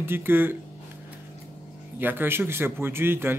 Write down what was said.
Dit que il y a quelque chose qui s'est produit dans